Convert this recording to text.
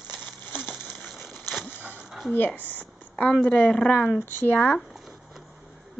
Jest Andre Rancia.